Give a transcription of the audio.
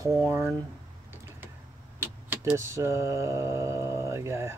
Horn. This, yeah.